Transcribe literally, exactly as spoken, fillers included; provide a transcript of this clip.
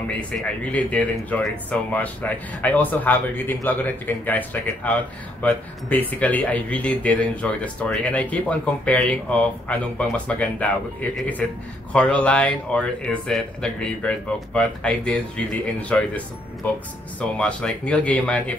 Amazing. I really did enjoy it so much. Like, I also have a reading blog on it. You can guys check it out. But basically, I really did enjoy the story, and I keep on comparing of anong bang mas maganda. Is it Coraline or is it The Graveyard Book? But I did really enjoy this books so much. Like Neil Gaiman, if